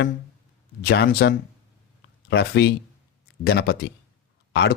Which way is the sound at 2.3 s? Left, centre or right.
Left.